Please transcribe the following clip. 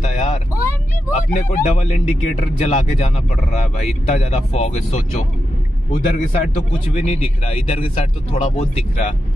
यार। अपने को डबल इंडिकेटर जला के जाना पड़ रहा है भाई, इतना ज्यादा फॉग है। सोचो उधर के साइड तो कुछ भी नहीं दिख रहा, इधर के साइड तो थोड़ा बहुत दिख रहा।